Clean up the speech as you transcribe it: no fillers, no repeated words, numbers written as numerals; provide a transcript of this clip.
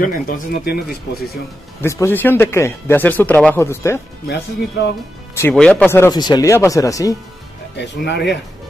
Entonces no tienes disposición. ¿Disposición de qué? ¿De hacer su trabajo de usted? ¿Me haces mi trabajo? Si voy a pasar a oficialía va a ser así. Es un área.